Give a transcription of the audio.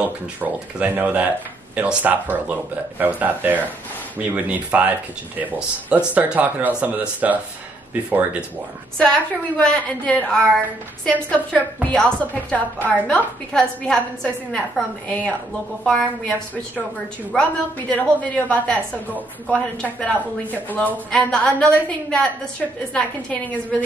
Controlled, because I know that it'll stop her a little bit. If I was not there, we would need 5 kitchen tables. Let's start talking about some of this stuff before it gets warm. So after we went and did our Sam's Club trip, we also picked up our milk because we have been sourcing that from a local farm. We have switched over to raw milk. We did a whole video about that, so go ahead and check that out. We'll link it below. And another thing that this trip is not containing is really